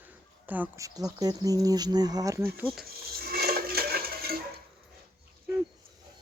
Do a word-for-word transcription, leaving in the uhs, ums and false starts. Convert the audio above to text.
Також блакитний, ніжний, гарний тут.